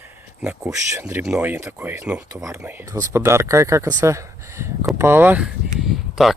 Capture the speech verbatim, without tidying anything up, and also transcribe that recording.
На кущ дрібної такої, ну, товарної. Господарка, яка косе копала. Так.